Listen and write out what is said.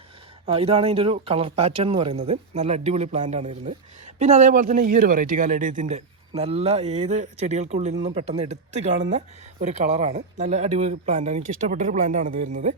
ഇതാണ് ഇതിന്റെ ഒരു കളർ പാറ്റേൺ എന്ന് പറയുന്നത്. നല്ല അടിപൊളി പ്ലാന്റാണ് വരുന്നത്. പിന്നെ അതേപോലെ തന്നെ ഈ ഒരു വെറൈറ്റി കലേഡിയത്തിന്റെ നല്ല ഏത് ചെടികൾക്കുള്ളിൽ നിന്നും പെട്ടെന്ന് എടുത്ത് കാണുന്ന ഒരു കളറാണ്. നല്ല അടിപൊളി പ്ലാന്റാണ്. എനിക്ക് ഇഷ്ടപ്പെട്ടൊരു പ്ലാന്റാണ് ഇത് വരുന്നത്.